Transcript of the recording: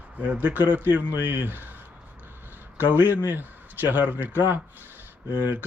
Декоративної калини, чагарника.